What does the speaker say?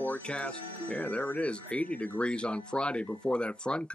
Forecast. Yeah, there it is, 80 degrees on Friday before that front.